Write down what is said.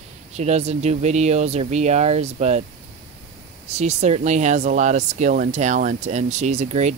She doesn't do videos or VRs, but she certainly has a lot of skill and talent, and she's a great